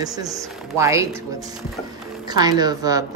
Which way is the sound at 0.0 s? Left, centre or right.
Centre.